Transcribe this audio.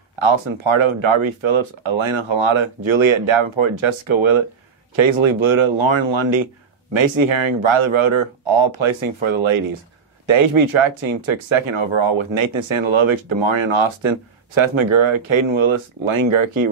Allison Pardo, Darby Phillips, Elena Halada, Juliet Davenport, Jessica Willett, Kaisley Bluta, Lauren Lundy, Macy Herring, Riley Roeder, all placing for the ladies. The HB track team took second overall with Nathan Sandolovich, Demarion Austin, Seth Magura, Caden Willis, Lane Gerke,